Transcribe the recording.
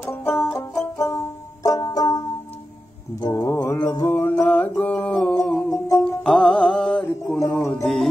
বলবো না গো আর কোনো দিন।